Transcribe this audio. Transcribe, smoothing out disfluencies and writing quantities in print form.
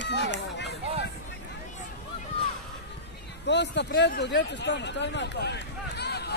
Kosta pred gol, gdje ćeš tamo, šta ima tamo?